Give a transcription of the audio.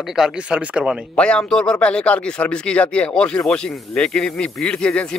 आगे कार की सर्विस करवाने। भाई आमतौर पर पहले कार की सर्विस की जाती है और फिर वॉशिंग, लेकिन इतनी भीड़ थी एजेंसी।